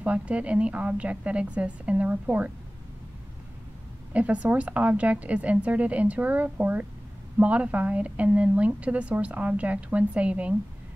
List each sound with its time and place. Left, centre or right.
0.0 s a woman's voice: centre
4.1 s a woman's voice: centre